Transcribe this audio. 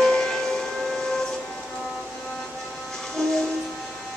(no speech)